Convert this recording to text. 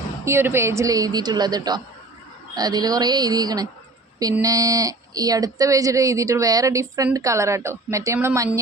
ഈ ഒരു പേജിൽ എഴുതിയിട്ടുള്ളത് കേട്ടോ. അതിൽ കുറേ എഴുതിയിരിക്കണ്. പിന്നെ ഈ അടുത്ത പേജിൽ എഴുതിയിട്ടുള്ള വേറെ ഡിഫറെൻറ്റ് കളറാട്ടോ. മറ്റേ നമ്മൾ മഞ്ഞ.